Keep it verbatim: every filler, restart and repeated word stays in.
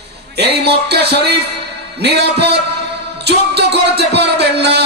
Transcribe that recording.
এই মক্কা শরীফ নিরাপদ, যুদ্ধ করতে পারবেন না।